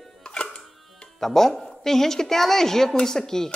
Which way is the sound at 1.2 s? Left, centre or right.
Centre.